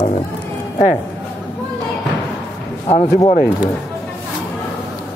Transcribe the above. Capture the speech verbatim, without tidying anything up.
Eh. Ah, non si può leggere.